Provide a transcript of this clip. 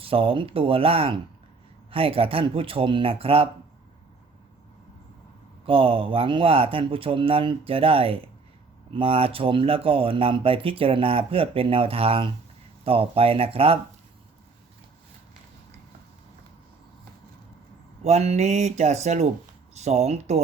2 ตัวล่าง ให้กับท่านผู้ชมนะครับ ก็หวังว่าท่านผู้ชมนั้นจะได้ มาชมแล้วก็นำไปพิจารณาเพื่อเป็นแนวทาง ต่อไปนะครับ วันนี้จะสรุป 2 ตัว